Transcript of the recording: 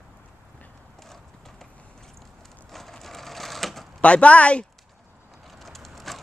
Bye-bye.